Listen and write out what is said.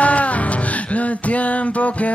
No hay tiempo que.